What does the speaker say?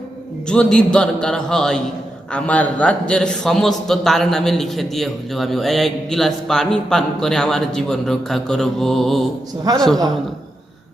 যদি দরকার হয় আমার রাজ্যের সমস্ত তার নামে লিখে দিয়ে হলেও আমি এক গিলাস পানি পান করে আমার জীবন রক্ষা করব। সুবহানাল্লাহ।